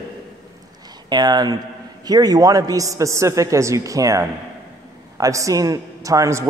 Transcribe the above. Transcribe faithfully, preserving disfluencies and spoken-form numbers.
And here you want to be specific as you can. I've seen times where